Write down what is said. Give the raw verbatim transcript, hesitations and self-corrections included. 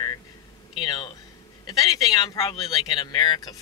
You know, if anything, I'm probably like an America.